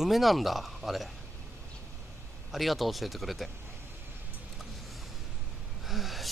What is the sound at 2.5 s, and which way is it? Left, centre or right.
A man's voice, centre.